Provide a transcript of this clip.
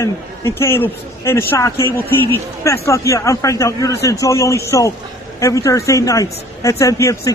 In Kamloops and the Shaw Cable TV. Best luck here. I'm Frank Down. You're listening to Joey Only Show every Thursday nights at 10 p.m.